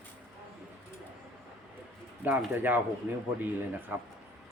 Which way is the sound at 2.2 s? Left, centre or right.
Right.